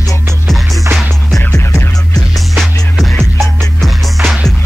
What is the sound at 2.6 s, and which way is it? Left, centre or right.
Music, centre.